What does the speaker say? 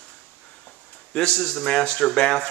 This is the master bathroom.